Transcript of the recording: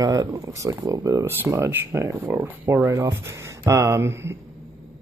Looks like a little bit of a smudge. I wore right off.